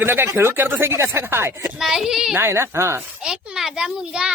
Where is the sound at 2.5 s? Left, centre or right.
Right.